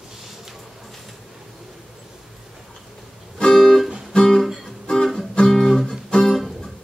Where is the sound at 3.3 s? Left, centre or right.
Centre.